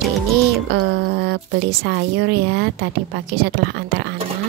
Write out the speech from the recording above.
Ini beli sayur ya tadi pagi setelah antar anak.